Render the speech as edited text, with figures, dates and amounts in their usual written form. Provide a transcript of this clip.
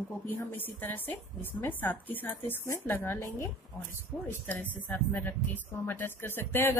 को भी हम इसी तरह से इसमें साथ के साथ इसमें लगा लेंगे और इसको इस तरह से साथ में रख के इसको हम अटैच कर सकते हैं।